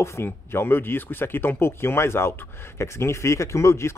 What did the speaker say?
Fim. Já o meu disco, isso aqui tá um pouquinho mais alto. O que é que significa? Que o meu disco